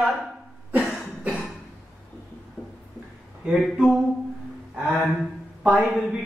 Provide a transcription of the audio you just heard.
Here 2 and pi will be